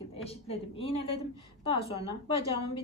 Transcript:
Eşitledim, iğneledim. Daha sonra bacağımın bir